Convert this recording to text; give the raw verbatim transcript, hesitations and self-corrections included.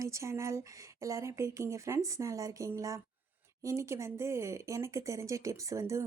My channel. எல்லோரும் எப்படி இருக்கீங்க ஃப்ரெண்ட்ஸ்? நல்லா இருக்கீங்களா? இன்றைக்கி வந்து எனக்கு தெரிஞ்ச டிப்ஸ் வந்து.